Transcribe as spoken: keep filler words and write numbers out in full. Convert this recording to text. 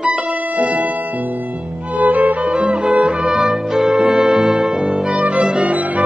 (no speech)